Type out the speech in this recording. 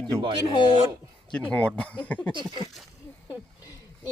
กินโหด กินโหด น